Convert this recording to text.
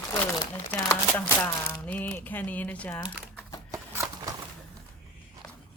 เกิดนะจ๊ะต่างๆ นี่แค่นี้นะจ๊ะ